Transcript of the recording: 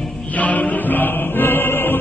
Я.